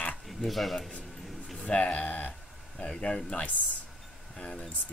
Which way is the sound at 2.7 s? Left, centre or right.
Left.